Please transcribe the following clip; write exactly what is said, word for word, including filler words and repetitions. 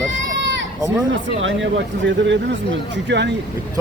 Ama Siz nasıl aynaya baktınız, yadırgadınız mı? Çünkü hani